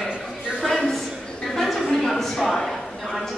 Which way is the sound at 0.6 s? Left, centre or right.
Centre.